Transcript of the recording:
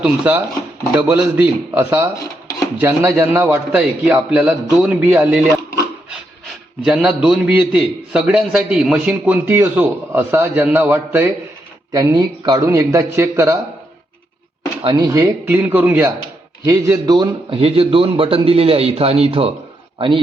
तुमचा डबलच देईल. असा ज्यांना ज्यांना वाटतंय की आपल्याला दोन बी आलेले, ज्यांना दोन बी येते, सगळ्यांसाठी, मशीन कोणतीही असो, असा ज्यांना वाटतंय त्यांनी काढून एकदा चेक करा आणि हे क्लीन करून घ्या. हे जे दोन बटन दिलेले आहे इथं आणि इथं आणि.